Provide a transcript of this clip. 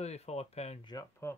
£35 jackpot.